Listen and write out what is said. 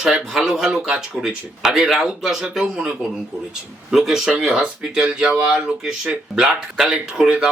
ভালো ভালো কাজ করেছেন। আগে রাহুর দশাতেও মনে করুন করেছেন, লোকের সঙ্গে হসপিটাল যাওয়া, লোকের ব্লাড কালেক্ট করে দেওয়া।